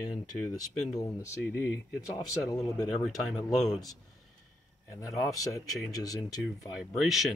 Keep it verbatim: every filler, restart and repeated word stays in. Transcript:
Into the spindle and the C D, it's offset a little bit every time it loads, and that offset changes into vibration.